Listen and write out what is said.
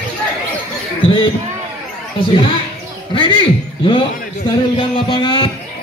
Terima kasih. Ya, ready? Yuk, sterilkan lapangan.